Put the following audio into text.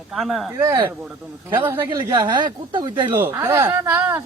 কানা। কিরে? বড় তুমি। খেলা নাকি লিখা? হ্যাঁ, কুত্তা কইতে আইলো। আরে না।